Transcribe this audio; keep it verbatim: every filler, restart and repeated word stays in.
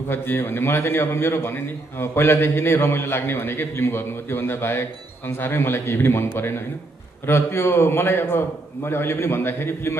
दुःख दिएँ भन्ने मलाई चाहिँ नि अब मेरो भने नि पहिलादेखि नै रमाइलो लाग्ने भनेकै फिल्म गर्नु हो, त्योभन्दा बाहेक संसारमै मलाई केही पनि मन परेन होइन। र त्यो मलाई अब मैले अहिले पनि भन्दाखेरि फिल्ममा।